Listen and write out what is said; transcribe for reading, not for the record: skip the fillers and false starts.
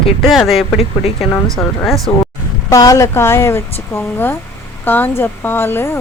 அதை எப்படி குடிக்கணும்னு சொல்கிறேன். பாலை காய வச்சுக்கோங்க. காஞ்ச பால்.